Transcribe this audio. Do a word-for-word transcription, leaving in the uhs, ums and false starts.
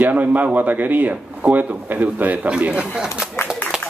Ya no hay más guataquería, Cueto es de ustedes también.